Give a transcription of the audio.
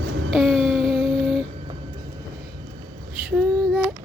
Şurada.